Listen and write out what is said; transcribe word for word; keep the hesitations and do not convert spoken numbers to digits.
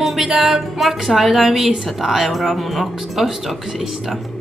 Mun pitää maksaa jotain viisisataa euroa mun ostoksista.